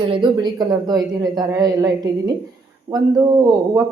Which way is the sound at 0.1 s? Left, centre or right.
Centre.